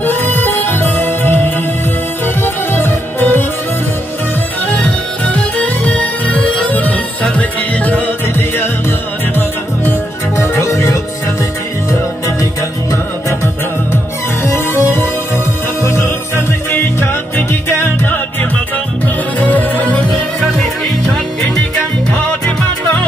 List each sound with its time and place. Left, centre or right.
0.0 s music: left
4.6 s music: left
10.3 s music: left
14.4 s music: left
19.4 s music: left
20.3 s music: centre